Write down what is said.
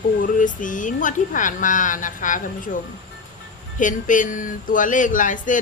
ปู่ฤาษีงวดที่ผ่านมานะคะท่านผู้ชม เห็นเป็นตัวเลขลายเส้น